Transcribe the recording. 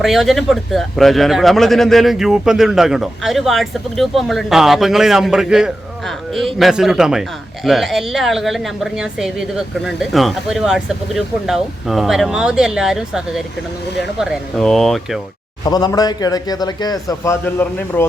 പ്രയോജനപ്പെടുത്തുക. പ്രയോജനം. നമ്മളിതിനെന്തെങ്കിലും ഗ്രൂപ്പ് എന്തെങ്കിലും ഉണ്ടാക്കണ്ടോ? ആ ഒരു വാട്സപ്പ് ഗ്രൂപ്പ് നമ്മൾ അപ്പൊ നിങ്ങൾ ഈ നമ്പർക്ക് മെസ്സേജ് വിട്ടാൽ മതി. എല്ലാ ആളുകളും നമ്പർ ഞാൻ സേവ് ചെയ്ത് വെക്കുന്നുണ്ട്. അപ്പൊ ഒരു വാട്സപ്പ് ഗ്രൂപ്പ് ഉണ്ടാവും. അപ്പൊ പരമാവധി എല്ലാവരും സഹകരിക്കണം എന്നും കൂടിയാണ് പറയാനുള്ളത്. ഓക്കെ. അപ്പൊ നമ്മുടെ കിഴക്കേ തലയ്ക്ക് സഫ ജ്വല്ലറിന്റെയും.